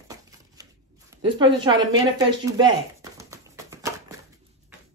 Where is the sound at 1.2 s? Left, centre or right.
Centre.